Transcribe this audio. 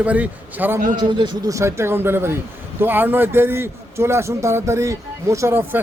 Delivery, সারা মুন্সিগঞ্জে শুধু 60 টাকা home delivery. তো আর নয় দেরি, চলে আসুন তাড়াতাড়ি মোশাররফ।